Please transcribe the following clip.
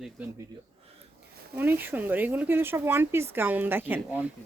দেখবেন ভিডিও। অনেক সুন্দর। এগুলো কিন্তু সব one piece gown দেখেন। One piece.